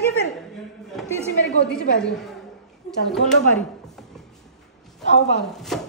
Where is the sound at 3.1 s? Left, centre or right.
Centre.